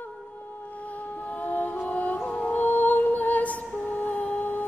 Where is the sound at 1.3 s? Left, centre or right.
Left.